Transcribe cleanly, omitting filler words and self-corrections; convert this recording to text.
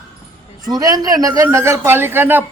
સુરેન્દ્રનગર નગરપાલિકાના.